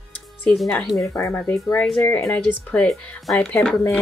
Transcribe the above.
Excuse me, not humidifier, my vaporizer, and I just put my peppermint.